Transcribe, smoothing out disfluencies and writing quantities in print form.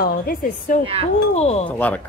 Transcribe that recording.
This is so cool. It's a lot of